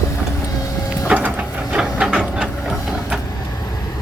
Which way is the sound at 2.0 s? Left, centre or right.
Centre.